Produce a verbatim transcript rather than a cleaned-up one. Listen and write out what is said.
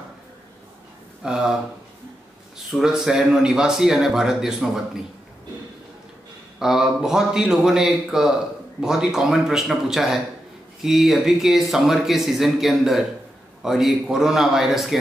અ, સુરત શહેરનો નિવાસી અને ભારત દેશનો વતની। बहुत ही लोगों ने एक बहुत ही कॉमन प्रश्न पूछा है कि अभी के समर के सीज़न के अंदर और ये कोरोना वायरस के।